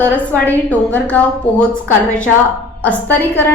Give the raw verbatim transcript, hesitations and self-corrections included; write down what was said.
तरसवाडी डोंगरगाव पोहोच कालव्याच्या अस्तरीकरण.